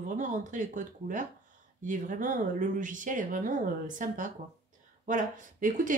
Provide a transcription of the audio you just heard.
Vraiment rentrer les codes couleurs. Il est vraiment, le logiciel est vraiment sympa, quoi. Voilà. Écoutez,